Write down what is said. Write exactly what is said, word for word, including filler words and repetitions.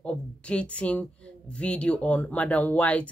Updating video on Madam White.